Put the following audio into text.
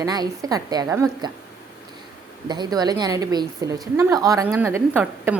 Ice കട്ടയാകാൻ വെക്കുക. ഇതുപോലെ ഞാനൊരു ബേസിൽ വെച്ചിട്ട് നമ്മൾ ഉറങ്ങുന്നതിന് തൊട്ട്.